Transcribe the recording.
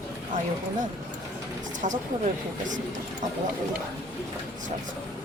아, 요거는 자석표를 보겠습니다. 아, 뭐야, 왜 이래.